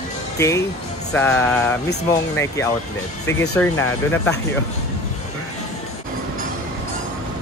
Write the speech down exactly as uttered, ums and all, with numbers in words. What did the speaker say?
K sa mismong Nike outlet. Sige, sure na. Doon na tayo.